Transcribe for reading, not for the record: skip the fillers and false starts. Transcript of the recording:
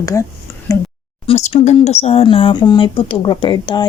Mas maganda sana kung may photographer tayo.